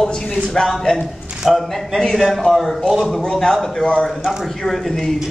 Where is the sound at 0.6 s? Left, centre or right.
Centre.